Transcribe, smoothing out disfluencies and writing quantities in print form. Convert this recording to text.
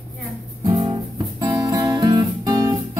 Yeah.